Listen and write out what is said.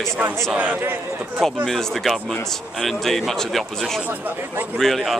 Coincide. The problem is the government, and indeed much of the opposition, really are